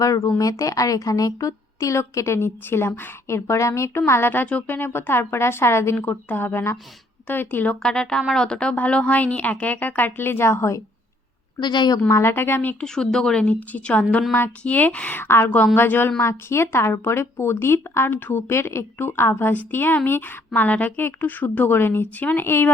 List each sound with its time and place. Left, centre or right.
0.0 s a woman's voice: left
6.0 s a woman's voice: left
11.6 s a woman's voice: left
12.0 s a woman's voice: left
12.8 s a woman's voice: centre; by 15.4 s left
15.4 s a woman's voice: centre
18.4 s a woman's voice: left